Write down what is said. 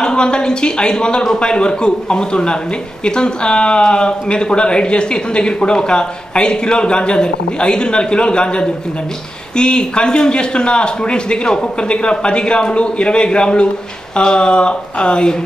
400 నుంచి 500 రూపాయల వరకు అమ్ముతున్నారండి. ఇతని మీద కూడా రైడ్ చేస్తే ఇతని దగ్గర కూడా ఒక 5 కిలోల గాంజా దొరికింది, 5.5 కిలోల గాంజా దొరికిందండి. ఈ కన్జ్యూమ్ చేస్తున్న స్టూడెంట్స్ దగ్గర ఒక్కొక్కరి దగ్గర 10 గ్రాములు, 20 గ్రాములు.